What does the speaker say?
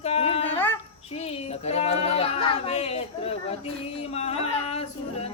Shitala Vetravati Mahasur.